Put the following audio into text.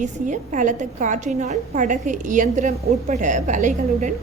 வீசிய பலத்த காற்றினால் படகு இயந்திரம் உட்பட வலைகளுடன்.